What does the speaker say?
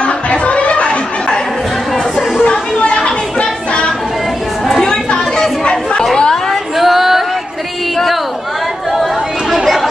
Sabi wala kami props ha. Pure talent. 1, 2, 3, go!